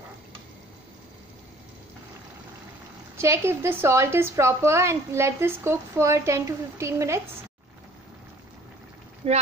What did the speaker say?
Check if the salt is proper and let this cook for 10 to 15 minutes.